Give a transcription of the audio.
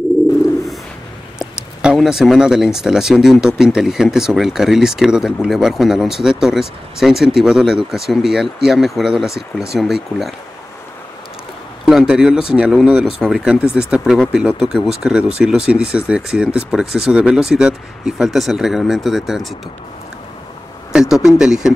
A una semana de la instalación de un tope inteligente sobre el carril izquierdo del Boulevard Juan Alonso de Torres, se ha incentivado la educación vial y ha mejorado la circulación vehicular. Lo anterior lo señaló uno de los fabricantes de esta prueba piloto que busca reducir los índices de accidentes por exceso de velocidad y faltas al reglamento de tránsito. El tope inteligente